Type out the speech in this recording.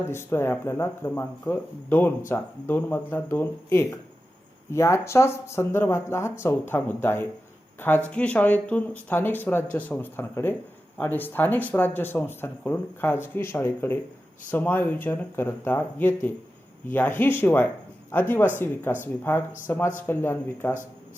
दिसतोय आपल्याला क्रमांक 2चा, 2 मधला 2(1), याच्या संदर्भातला हा चौथा मुद्दा आहे. खाजगी शाळेतून स्थानिक स्वराज्य संस्थांकडे आणि स्थानिक स्वराज्य संस्थांकडून खाजगी शाळेकडे समायोजन करता येते. याही शिवाय आदिवासी विकास विभाग, समाज कल्याण विकास.